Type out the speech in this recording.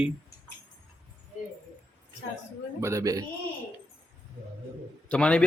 બધા બે તમારે.